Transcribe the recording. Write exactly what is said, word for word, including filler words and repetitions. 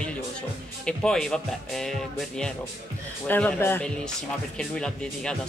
Meraviglioso. E poi vabbè, eh, Guerriero, Guerriero Eh, vabbè. È bellissima perché lui l'ha dedicata.